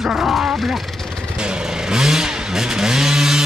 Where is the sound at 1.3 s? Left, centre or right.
Right.